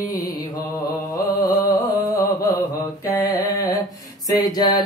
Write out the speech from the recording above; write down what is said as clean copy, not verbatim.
हो, वो कैसे।